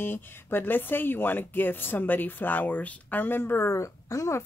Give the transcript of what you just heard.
But let's say you want to give somebody flowers. I remember, I don't know if